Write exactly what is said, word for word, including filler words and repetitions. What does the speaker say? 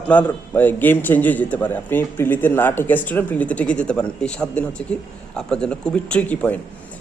আপনার game change হয়ে যেতে পারে। আপনি প্রিলিতে না টিকে স্টুডেন্ট প্রিলিতে টিকে যেতে পারেন। এই সাত দিন হচ্ছে কি আপনার জন্য খুবই ট্রিকি পয়েন্ট।